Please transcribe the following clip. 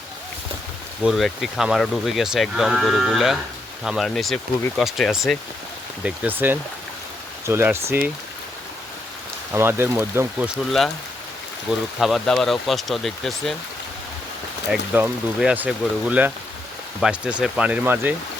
গরুর একটি খামারও ডুবে গেছে একদম, গরুগুলা খামার নিচে খুবই কষ্টে আছে, দেখতেছেন। চলে আসছি আমাদের মধ্যম কসুল্লা, গরুর খাবার দাবারও কষ্ট দেখতেছেন, একদম ডুবে আছে গরুগুলা, বাঁচতেছে পানির মাঝে।